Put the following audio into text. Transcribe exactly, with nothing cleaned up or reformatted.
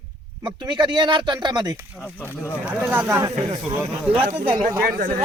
मग तुम्ही कधी येणार तंत्रामध्ये? सुरुवातच झाली.